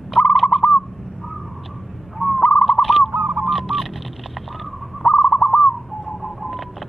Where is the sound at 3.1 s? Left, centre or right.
Right.